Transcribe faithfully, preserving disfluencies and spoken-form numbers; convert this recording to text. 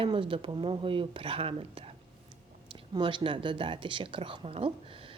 З допомогою пергамента. Можна додати ще крохмал.